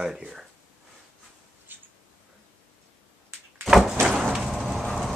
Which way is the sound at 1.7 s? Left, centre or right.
Right.